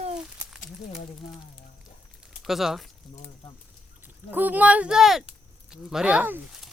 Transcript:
कसा? खूप मस्त आहे. भारी हा.